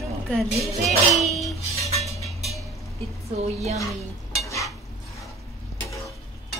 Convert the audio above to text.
Curry ready. It's so yummy.